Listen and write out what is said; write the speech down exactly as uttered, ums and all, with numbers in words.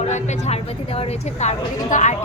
বড় একটা ঝাড়বাতি দেওয়া রয়েছে, তারপরে কিন্তু।